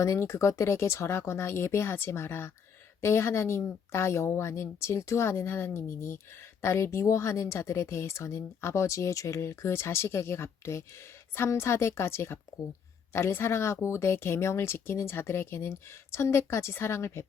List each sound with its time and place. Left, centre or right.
0.0 s speech: left